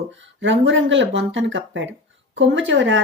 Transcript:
రంగురంగుల బొంతను కప్పాడు. కొమ్ము చివర.